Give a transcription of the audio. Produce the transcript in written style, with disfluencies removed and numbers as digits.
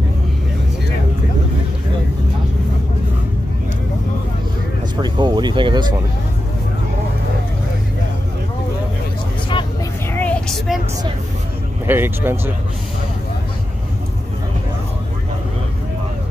That's pretty cool. What do you think of this one? It's got to be very expensive. Very expensive.